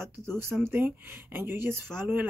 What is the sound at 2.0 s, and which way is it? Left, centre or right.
Speech, right.